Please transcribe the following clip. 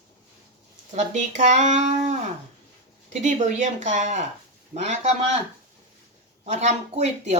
สวัสดีค่ะ ที่นี่เบลเยียมค่ะ มาค่ะมา มาทำก๋วยเตี๋ยว